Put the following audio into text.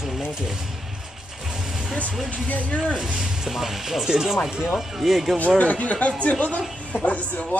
Make it. Chris, where'd you get yours? Come on. Yo, steal my kill? Yeah, good work. You have two of them?